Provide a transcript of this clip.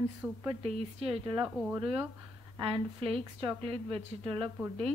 Super tasty ആയിട്ടുള്ള Oreo and flakes chocolate വെച്ചിട്ടുള്ള pudding.